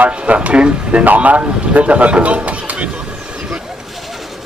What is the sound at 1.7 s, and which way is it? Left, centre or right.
A man's voice, right.